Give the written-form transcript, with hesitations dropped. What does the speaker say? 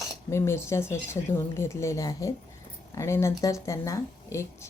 मी मिरच्या स्वच्छ धुवून घेतलेल्या आहेत आणि नंतर त्यांना एक